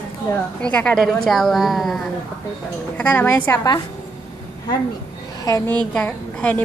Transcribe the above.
Ini kakak dari Jawa. Kakak namanya siapa? Hani. Heni. Heni.